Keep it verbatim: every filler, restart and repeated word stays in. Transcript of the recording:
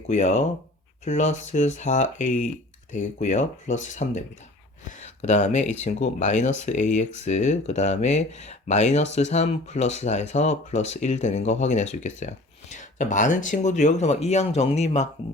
고요. 플러스 사에이 되겠고요. 플러스 삼 됩니다. 그 다음에 이 친구 마이너스 ax, 그 다음에 마이너스 삼 플러스 사에서 플러스 일 되는 거 확인할 수 있겠어요. 자, 많은 친구들이 여기서 막 이항 정리 막.